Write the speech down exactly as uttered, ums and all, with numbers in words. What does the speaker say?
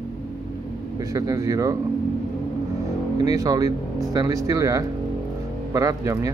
Resetnya zero. Ini solid stainless steel ya. Berat jamnya.